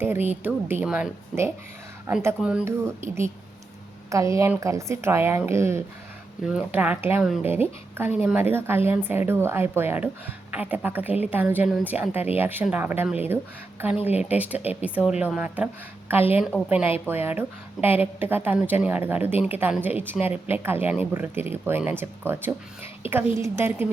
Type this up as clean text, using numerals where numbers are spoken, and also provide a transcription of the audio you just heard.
రీతు డీమాన్దే. అంతకుముందు ఇది కళ్యాణ్ కలిసి ట్రయాంగిల్ ట్రాక్లా ఉండేది. కానీ నెమ్మదిగా కళ్యాణ్ సైడు అయిపోయాడు. అయితే పక్కకెళ్ళి తనుజ నుంచి అంత రియాక్షన్ రావడం లేదు. కానీ లేటెస్ట్ ఎపిసోడ్లో మాత్రం కళ్యాణ్ ఓపెన్ అయిపోయాడు. డైరెక్ట్గా తనుజని అడిగాడు. దీనికి తనుజ ఇచ్చిన రిప్లై కళ్యాణి బుర్ర తిరిగిపోయిందని చెప్పుకోవచ్చు. ఇక వీళ్ళిద్దరికి.